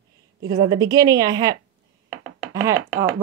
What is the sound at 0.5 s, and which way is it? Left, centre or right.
A woman's voice, centre.